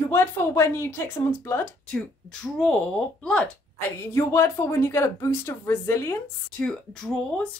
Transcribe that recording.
Your word for when you take someone's blood? To draw blood. Your word for when you get a boost of resilience? To draws.